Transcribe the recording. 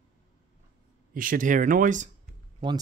You should hear a noise. One